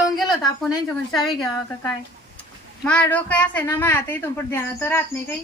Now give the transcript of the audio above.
येऊन गेलो तर आपण यांच्याकडून चावी घ्यावा का काय? माझ्या डोकं असं आहे ना, माझ्या आता इथून पुढे ध्यानात तर राहत नाही काही.